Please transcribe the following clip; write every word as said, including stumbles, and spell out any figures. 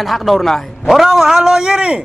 Xaq dhowrnaahay. Horaan waxaa loo yidhi.